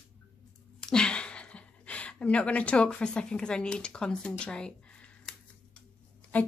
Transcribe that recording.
I'm not going to talk for a second because I need to concentrate. I